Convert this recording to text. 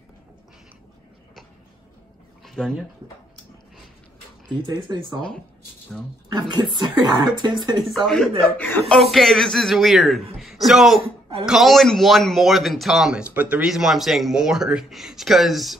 Done yet? Do you taste any salt? No. I'm concerned. I don't taste any salt either. Okay, this is weird. So, Colin won more than Thomas, but the reason why I'm saying more is because